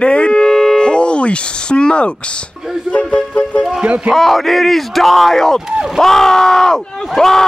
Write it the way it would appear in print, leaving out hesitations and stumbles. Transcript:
Dude. Holy smokes. Oh, dude, he's dialed. Oh! Oh!